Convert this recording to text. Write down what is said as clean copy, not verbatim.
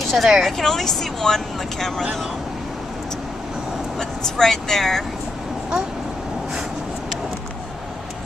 Each other. I can only see one in the camera though. But it's right there. Oh.